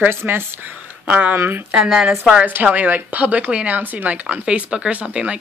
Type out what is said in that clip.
Christmas. And then as far as telling, like publicly announcing, like on Facebook or something like